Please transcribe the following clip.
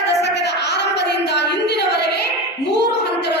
ದಶಕದ ಆರಂಭದಿಂದ ಇಂದಿನವರೆಗೆ ಮೂರು ಹಂತಗಳ.